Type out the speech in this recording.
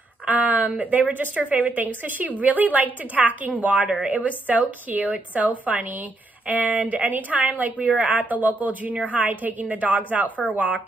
They were just her favorite things because she really liked attacking water. It was so cute, so funny. And anytime like we were at the local junior high taking the dogs out for a walk,